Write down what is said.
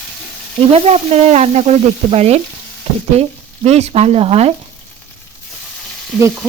এইভাবে আপনারা রান্না করে দেখতে পারেন, খেতে বেশ ভালো হয়। দেখুন।